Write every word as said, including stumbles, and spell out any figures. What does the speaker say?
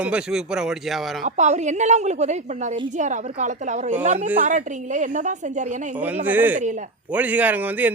ரொம்ப சூப்பராக ஓடிச்சு வியாபாரம். அப்ப அவர் என்னெல்லாம் உங்களுக்கு உதவி பண்ணார் எம்ஜிஆர் அவர் காலத்துல? அவர் எல்லாருமே பாராட்டுறீங்களே, என்னதான் செஞ்சார்? ஏன்னா எங்களுக்கு விவரம் தெரியல. போலீஸ்காரங்க வந்து.